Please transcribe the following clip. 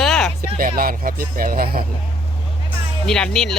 อ 18 ล้านครับ 18 ล้าน นี่ล่ะเน้น